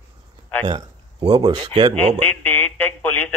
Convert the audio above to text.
Yeah. Wilbur scared Wilbur. And did they take police?